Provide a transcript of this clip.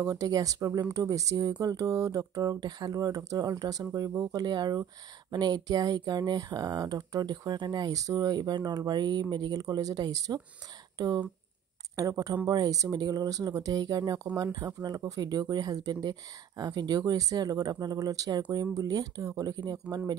লগতে গেছ প্ৰব্লেমটো বেছি হৈ গ'ল। তো ডক্টৰক দেখালোঁ আৰু ডক্টৰে আল্ট্ৰাচাউণ্ড কৰিবও ক'লে। আৰু মানে এতিয়া সেইকাৰণে ডক্টৰক দেখুওৱাৰ কাৰণে আহিছোঁ। এইবাৰ নলবাৰী মেডিকেল কলেজত আহিছোঁ। তো আৰু প্ৰথমবাৰ আহিছোঁ মেডিকেল কলেজৰ লগতে, সেইকাৰণে অকণমান আপোনালোকক ভিডিঅ' কৰি, হাজবেণ্ডে ভিডিঅ' কৰিছে আৰু লগত আপোনালোকৰ লগত শ্বেয়াৰ কৰিম বুলিয়ে। তো সকলোখিনি অকণমান।